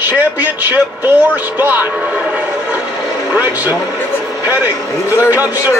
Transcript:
Championship 4 spot. Gragson heading to the Cup Series.